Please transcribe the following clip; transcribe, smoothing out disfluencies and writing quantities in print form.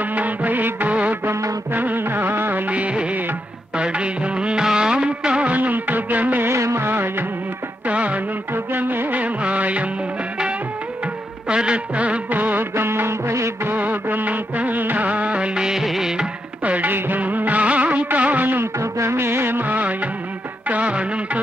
வைபோகமும் தன்னாலே அழியும் நாம் காணும் சுகமே மாயம், காணும் சுகமே மாயம். பரச போகமும் வைபோகமும் தன்னாலே அழியும் நாம் காணும் சுகமே மாயம், காணும்.